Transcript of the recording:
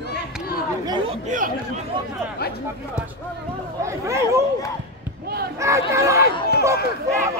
Vem um aqui, ó! Vem um! Ai, caralho! Tô com fome!